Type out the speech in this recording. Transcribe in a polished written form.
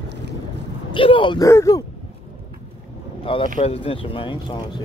Get out, nigga. All that presidential, man. Song shit.